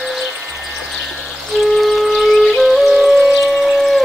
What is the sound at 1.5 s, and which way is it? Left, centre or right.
Music, centre.